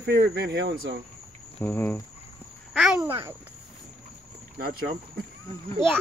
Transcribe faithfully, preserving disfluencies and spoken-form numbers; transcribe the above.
Favorite Van Halen song? Mm-hmm. I'm not. Not Jump? Yeah.